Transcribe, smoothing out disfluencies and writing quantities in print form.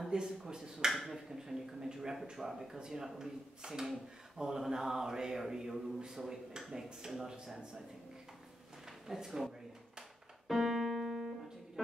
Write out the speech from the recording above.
And this, of course, is so significant when you come into repertoire, because you're not only singing all of an R, A or E or U, so it makes a lot of sense, I think. Let's go, Maria. I'll take you down.